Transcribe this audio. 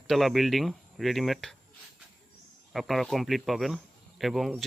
একতলা building readymade আপনারা complete পাবেন এবং।